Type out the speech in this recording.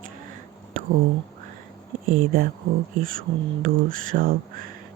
তো এই দেখো কি সুন্দর সব।